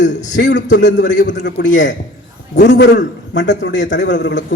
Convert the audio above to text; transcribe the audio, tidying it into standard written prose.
ஸ்ரீவில்லிபுத்தூரிலிருந்து வருகை புரிந்திருக்கக்கூடிய குருவருள் மன்றத்தினுடைய தலைவர் அவர்களுக்கும்.